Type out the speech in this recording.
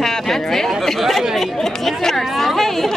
Happen, right? These are our Hey.